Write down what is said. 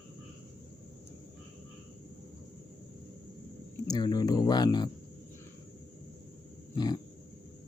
ดูบ้านนะครับ เนี่ย